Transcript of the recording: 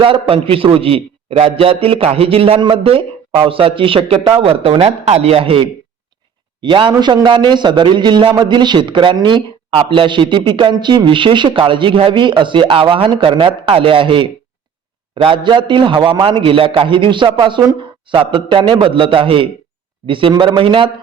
2025 रोजी राज्यातील काही जिल्ह्यांमध्ये पावसाची शक्यता वर्तवण्यात आली आहे. या अनुषंगाने सदरील जिल्ह्यामधील शेतकऱ्यांनी आपल्या शेती पिकांची विशेष काळजी घ्यावी असे आवाहन करण्यात आले आहे. राज्यातील हवामान गेल्या काही दिवसापासून सातत्याने बदलत आहे. डिसेंबर महिन्यात.